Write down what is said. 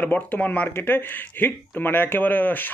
বর্তমান মার্কেটে হিট, মানে একেবারে।